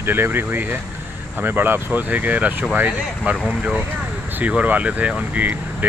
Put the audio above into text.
Delivery हुई है। हमें बड़ा अफसोस है कि रश्शू भाई मरहूम जो सीहोर वाले थे उनकी।